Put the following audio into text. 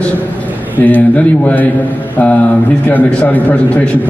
And anyway, he's got an exciting presentation.